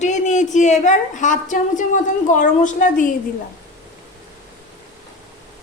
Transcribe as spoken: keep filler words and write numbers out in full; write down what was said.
নিয়েছি। এবার হাফ চামচের মতন গরম মশলা দিয়ে দিলাম।